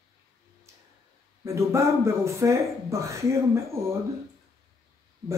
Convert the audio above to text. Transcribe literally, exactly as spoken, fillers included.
מדובר ברופא בכיר מאוד.